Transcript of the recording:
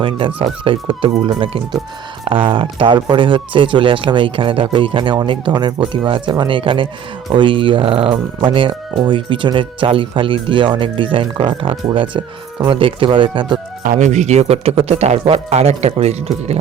Comment and subscribe করতে ভুলো না কিন্তু। আর তারপরে হচ্ছে চলে আসলাম এইখানে। দেখো এইখানে অনেক ধরনের প্রতিমা আছে, মানে এখানে ওই মানে ওই পিছনের চালি ফালি দিয়ে অনেক ডিজাইন করা ঠাকুর আছে, তোমরা দেখতে পারো এখানে। তো আমি ভিডিও করতে করতে তারপর আর একটা কলেজে ঢুকে গেলাম।